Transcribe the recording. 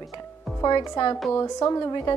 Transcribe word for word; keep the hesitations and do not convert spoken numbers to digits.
For example, some lubricants